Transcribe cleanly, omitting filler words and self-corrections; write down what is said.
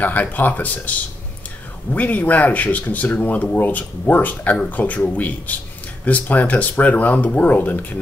Hypothesis. Weedy radish is considered one of the world's worst agricultural weeds. This plant has spread around the world and can